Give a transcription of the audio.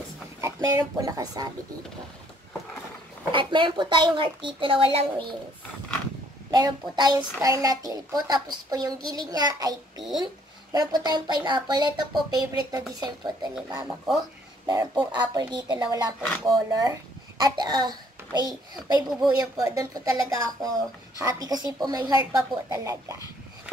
At meron po nakasabi dito. At meron po tayong heart dito na walang wings. Meron po tayong star na teal po. Tapos po yung gilid niya ay pink. Meron po tayong pineapple. Ito po favorite na design po ito ni mama ko. Meron pong apple dito na wala pong color. At may bubuyog po. Doon po talaga ako happy kasi po may heart pa po talaga.